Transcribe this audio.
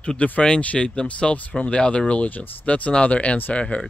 to differentiate themselves from the other religions. That's another answer I heard.